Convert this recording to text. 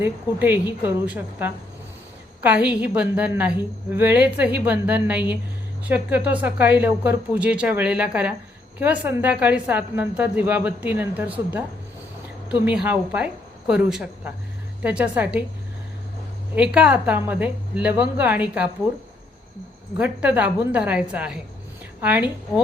कुठेही करू शकता, काहीही बंधन नाही, वेळेचंही बंधन नाही आहे. शक्यतो सकाळी लवकर पूजेच्या वेळेला करा किंवा संध्याकाळी 7 नंतर दिवाबत्तीनंतरसुद्धा तुम्ही हा उपाय करू शकता. त्याच्यासाठी एका हातामध्ये लवंग आणि कापूर घट्ट दाबून धरायचा आहे आणि.